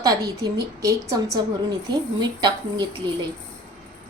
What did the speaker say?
आधी इथे मी 1 चमचा भरून इथे मीठ टाकून घेतलेलं आहे.